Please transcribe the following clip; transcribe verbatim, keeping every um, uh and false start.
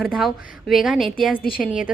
भरधाव वेगाने त्याच दिशेने येत.